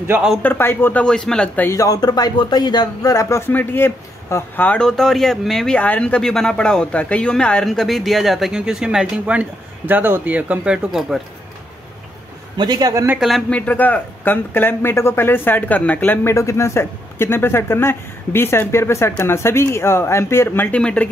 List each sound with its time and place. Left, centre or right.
0.4 s speech: left
1.0 s speech: centre
1.7 s speech: left
4.7 s speech: centre
5.8 s speech: centre
7.6 s speech: centre
12.5 s speech: right
13.5 s speech: centre
16.3 s speech: left
20.7 s speech: centre